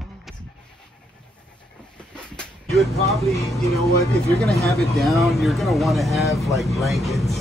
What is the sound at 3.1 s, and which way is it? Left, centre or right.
Speech, centre.